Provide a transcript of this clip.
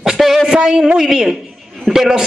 Ustedes saben muy bien, de los